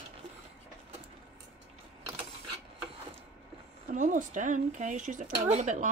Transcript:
I'm almost done. Can I just use it for a little bit longer?